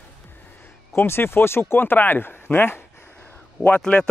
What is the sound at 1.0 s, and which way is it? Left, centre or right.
Speech, left.